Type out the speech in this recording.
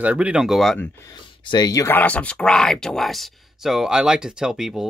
I really don't go out and say, you gotta subscribe to us. So I like to tell people,